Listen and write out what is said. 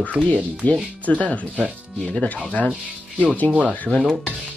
树叶里边自带的水分也给它炒干。又经过了10分钟。